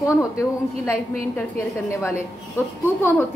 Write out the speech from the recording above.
कौन होते हो उनकी लाइफ में इंटरफेयर करने वाले? तो तू कौन होती?